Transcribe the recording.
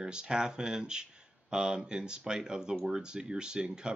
Nearest half inch, in spite of the words that you're seeing covered.